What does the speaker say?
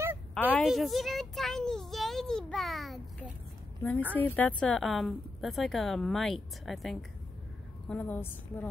I just little tiny ladybug. Let me see. That's like a mite, I think. One of those little.